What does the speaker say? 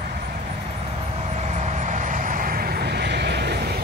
(no speech)